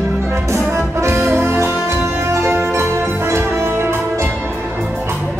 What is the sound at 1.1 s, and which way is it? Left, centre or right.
Music, right.